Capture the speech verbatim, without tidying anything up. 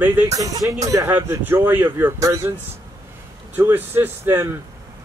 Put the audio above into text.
May they continue to have the joy of your presence to assist them.